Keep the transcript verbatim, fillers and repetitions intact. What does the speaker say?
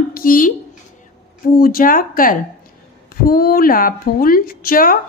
की पूजा कर। फूला फूल च।